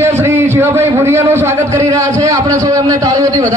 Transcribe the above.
શ્રી શિવાભાઈ ભુરિયાનું સ્વાગત કરી રહ્યા છે. આપણે સૌ એમને તાળીઓથી.